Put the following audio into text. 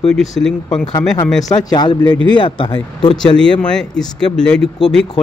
Speed ceiling पंखा में हमेशा 4 ब्लेड ही आता है। तो चलिए मैं इसके ब्लेड को भी खोल।